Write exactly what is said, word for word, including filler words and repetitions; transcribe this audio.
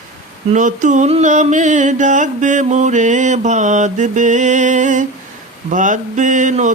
নতুন নামে ডাকবে মোরে, বাঁধবে বাঁধবে।